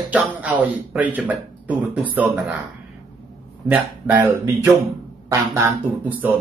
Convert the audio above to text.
ចង់ឲ្យប្រិយមិត្តទូរទស្សន៍សូនតារា អ្នកដែលនិយមតាមដានទូរទស្សន៍សូន។